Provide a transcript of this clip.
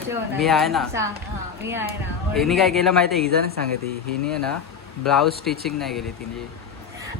मी आहे ना. सांग, हा, मी आहे ना. हिने काय केलं माहिती आहे? हिचा नाही सांगत, हिने ना ब्लाऊज स्टिचिंग नाही केली तिने.